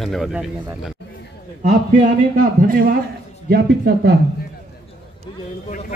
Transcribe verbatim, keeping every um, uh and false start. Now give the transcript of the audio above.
धन्यवाद दीदी। धन्यवाद। आपके आने का धन्यवाद ज्ञापित करता है।